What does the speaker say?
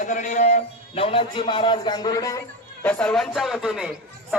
आदरणीय नवनाथजी महाराज गांगुर्डे या सर्वांच्या वतीने.